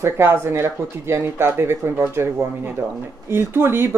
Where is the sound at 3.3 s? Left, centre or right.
Right.